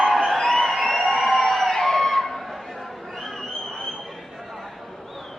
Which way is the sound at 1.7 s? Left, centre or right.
Centre.